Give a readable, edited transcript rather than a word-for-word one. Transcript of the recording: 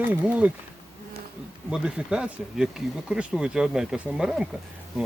Цей вулик, модифікація, який використовується одна і та сама рамка.